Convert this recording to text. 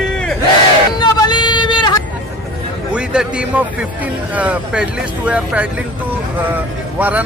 We, the team of 15 paddlists, we are paddling to Varanasi.